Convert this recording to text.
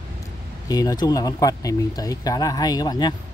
Thì nói chung là con quạt này mình thấy khá là hay các bạn nhé.